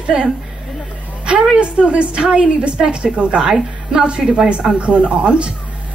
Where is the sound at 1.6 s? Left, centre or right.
Right.